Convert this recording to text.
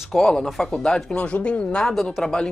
Escola, na faculdade, que não ajuda em nada no trabalho.